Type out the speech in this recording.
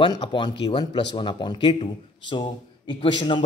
1 upon K1 plus 1 upon K2. So equation number